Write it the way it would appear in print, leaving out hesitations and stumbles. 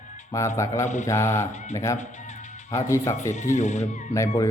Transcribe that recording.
มาสักการะบูชานะครับ พระที่ศักดิ์สิทธิ์ที่อยู่ในบริ